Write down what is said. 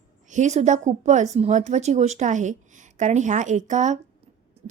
हे सुद्धा खूपच महत्त्वाची गोष्ट आहे, कारण ह्या एका.